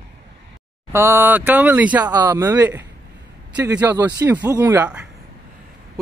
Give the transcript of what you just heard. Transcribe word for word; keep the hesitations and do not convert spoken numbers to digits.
啊，刚问了一下啊，门卫，这个叫做幸福公园。